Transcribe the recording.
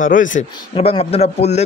রয়েছে এবং আপনারা পড়লে।